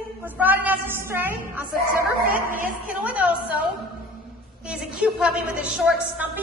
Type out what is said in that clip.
Was brought in as a stray on September 5th. He is kennel with Oso. He is a cute puppy with a short, stumpy